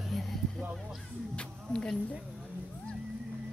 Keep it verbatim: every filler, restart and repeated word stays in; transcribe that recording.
Ang ganda.